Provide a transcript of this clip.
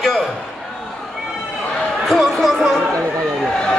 Go. Come on, come on, come on.